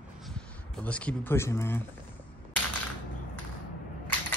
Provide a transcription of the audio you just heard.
But let's keep it pushing, man.